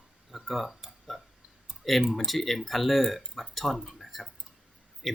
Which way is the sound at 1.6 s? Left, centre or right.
Centre.